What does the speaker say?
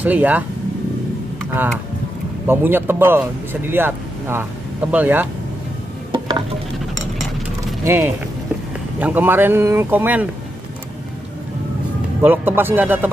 Asli ya. Nah, bambunya tebal, bisa dilihat. Nah, tebal ya. Nih, yang kemarin komen golok tebas nggak ada tebas.